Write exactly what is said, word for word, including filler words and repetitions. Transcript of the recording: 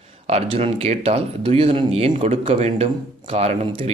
அர்ஜுனன் கேட்டால் துரியோதனன் ஏன் கொடுக்க வேண்டும்? காரணம் தெரியும்.